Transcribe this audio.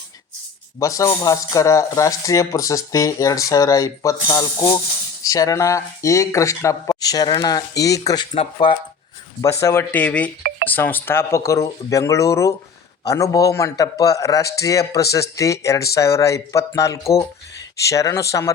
ಬಸವ ಭಾಸ್ಕರ ರಾಷ್ಟ್ರೀಯ ಪ್ರಶಸ್ತಿ 2024 ಶರಣ ಇ ಕೃಷ್ಣಪ್ಪ. ಶರಣ ಇ ಕೃಷ್ಣಪ್ಪ, ಬಸವ ಟಿವಿ ಸಂಸ್ಥಾಪಕರು, ಬೆಂಗಳೂರು. ಅನುಭವ ಮಂಟಪ ರಾಷ್ಟ್ರೀಯ ಪ್ರಶಸ್ತಿ 2024 ಶರಣು ಸಮರ್ಥ.